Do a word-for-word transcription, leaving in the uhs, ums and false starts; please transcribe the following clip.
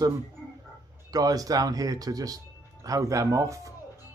Some guys down here to just hold them off.